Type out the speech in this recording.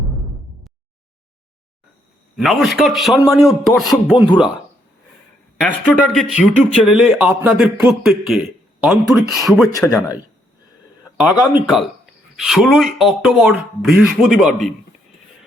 নমস্কার সম্মানীয় দর্শক বন্ধুরা, অ্যাস্ট্রো টার্গেট ইউটিউব চ্যানেলে আপনাদের প্রত্যেককে আন্তরিক শুভেচ্ছা জানাই। আগামীকাল 16ই অক্টোবর বৃহস্পতিবার দিন।